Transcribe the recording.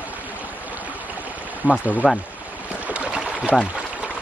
Emas tuh, bukan? Bukan.